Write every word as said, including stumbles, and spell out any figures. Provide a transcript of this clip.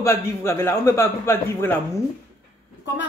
Pas vivre avec la, on ne peut pas, peut pas vivre l'amour. Comment?